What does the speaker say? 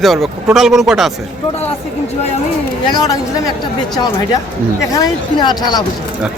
দিতে পারবে। টোটাল গরু কটা আছে? টোটাল আজকে কিনছি ভাই আমি 11টা কিনছিলাম, একটা বেচছে আমার ভাইটা, এখানেই 3000 টাকা লাভ হয়েছে।